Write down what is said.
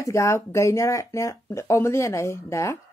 Tiga Ngai o mũthenya na nda.